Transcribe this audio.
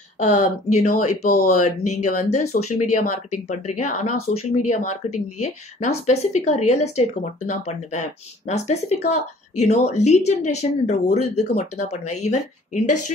இப்போ நீங்க வந்து social media marketing பண்றீங்க, ஆனா சோஷியல் மீடியா மார்க்கெட்டிங்லயே நான் ஸ்பெசிஃபிக்கா ரியல் எஸ்டேட்க்கு மட்டும்தான் பண்ணுவேன், நான் ஸ்பெசிஃபிக்கா லீட் ஜென்ரேஷன்ன்ற ஒரு இதுக்கு மட்டும்தான் பண்ணுவேன், ஈவன் இண்டஸ்ட்ரி.